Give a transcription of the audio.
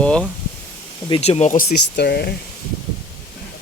Video mo ko, sister.